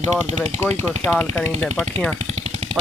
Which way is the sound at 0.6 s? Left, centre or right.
Centre.